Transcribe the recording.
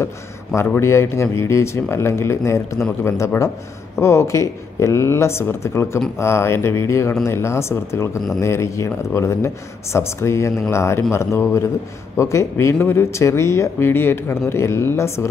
മറുപടിയായിട്ട് ഞാൻ വീഡിയോ ചെയ്യും, അല്ലെങ്കിൽ നേരിട്ട് നമുക്ക് ബന്ധപ്പെടാം. അപ്പോൾ ഓക്കെ, എല്ലാ സുഹൃത്തുക്കൾക്കും, എന്റെ വീഡിയോ കാണുന്ന എല്ലാ സുഹൃത്തുക്കൾക്കും നന്ദി അറിയിക്കുകയാണ്. അതുപോലെ തന്നെ സബ്സ്ക്രൈബ് ചെയ്യാൻ നിങ്ങൾ ആരും മറന്നു പോകരുത്. ഓക്കെ, വീണ്ടും ഒരു ചെറിയ വീഡിയോ ആയിട്ട് കാണുന്നവർ എല്ലാ സുഹൃത്തുക്കളും.